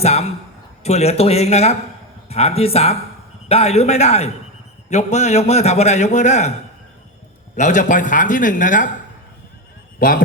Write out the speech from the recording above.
3ช่วยเหลือตัวเองนะครับ ฐานที่ 3 ได้หรือไม่ได้ ยกมือยกมือถามว่าได้ยกมือได้ เราจะปล่อยฐานที่ 1นะครับ ความ